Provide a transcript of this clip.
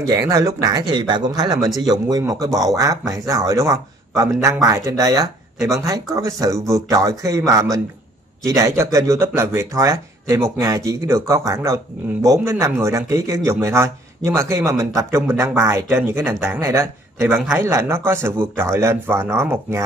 Đơn giản thôi, lúc nãy thì bạn cũng thấy là mình sử dụng nguyên một cái bộ app mạng xã hội đúng không? Và mình đăng bài trên đây á, thì bạn thấy có cái sự vượt trội khi mà mình chỉ để cho kênh YouTube làm việc thôi á, thì một ngày chỉ được có khoảng đâu 4 đến 5 người đăng ký cái ứng dụng này thôi. Nhưng mà khi mà mình tập trung mình đăng bài trên những cái nền tảng này đó, thì bạn thấy là nó có sự vượt trội lên và nó một ngày.